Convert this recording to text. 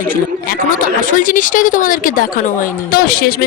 ছিল। এখনো তো আসল জিনিসটাই তো তোমাদেরকে দেখানো হয়নি। তো শেষমেশ।